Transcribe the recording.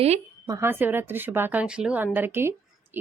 మహాశివరాత్రి శుభాకాంక్షలు అందరికీ.